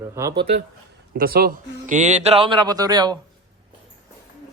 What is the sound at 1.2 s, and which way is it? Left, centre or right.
A man's voice, right.